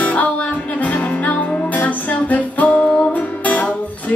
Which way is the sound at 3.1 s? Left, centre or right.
Left.